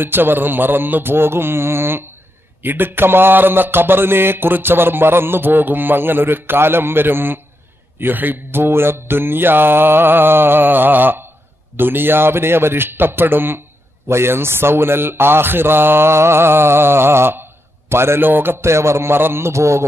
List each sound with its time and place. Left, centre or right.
0.0 s speech: right
14.0 s a man's voice: right